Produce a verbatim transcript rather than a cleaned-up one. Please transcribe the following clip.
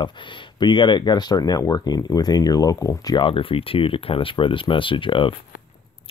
But you gotta, gotta start networking within your local geography too, to kinda spread this message of